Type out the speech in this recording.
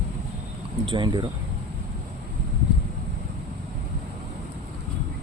John Deere.